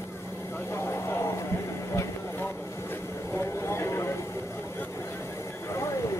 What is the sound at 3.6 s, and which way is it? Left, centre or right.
Horse, left.